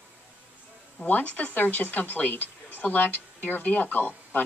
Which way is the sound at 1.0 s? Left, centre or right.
Left.